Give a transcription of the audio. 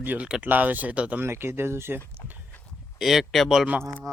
કેટલા આવે છે તો તમને કહી દીધું છે. એક ટેબલમાં.